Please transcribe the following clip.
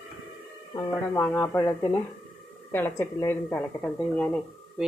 നമ്മുടെ മാങ്ങാപ്പഴത്തിന് തിളച്ചിട്ടില്ലായിരുന്നു, തിളക്കട്ടെ. ഞാൻ.